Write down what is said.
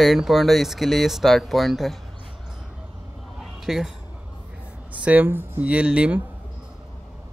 And point है, इसके लिए ये स्टार्ट पॉइंट है, ठीक है। सेम ये लिम।